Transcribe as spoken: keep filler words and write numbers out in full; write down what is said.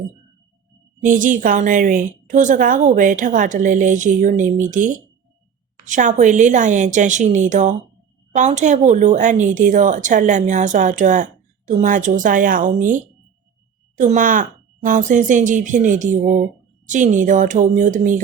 နေကြီးခေါင်းထဲတွင် ထိုစကားကိုပဲထပ်ခါတလဲလဲရေရွတ်နေမိသည်။ရှာဖွေလေ့လာရန်ကြံရှိနေသော ပေါင်းထည့်ဖို့လိုအပ်နေသေးသောအချက်အလက်များစွာအတွက်သူမစူးစမ်းရအောင်မည်။သူမငေါင်စင်းစင်းကြီးဖြစ်နေသည်ကိုကြည့်နေသောထိုအမျိုးသမီး။